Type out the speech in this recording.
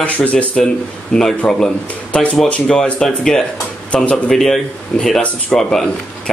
Resistant, no problem. Thanks for watching, guys. Don't forget, thumbs up the video and hit that subscribe button.